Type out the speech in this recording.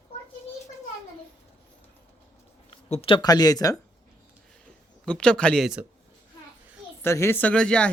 वरती मी पण जाणार आहे. गुपचाप खाली यायचं हं? गुपचाप खाली यायचं. तर हे सगळं जे आहे.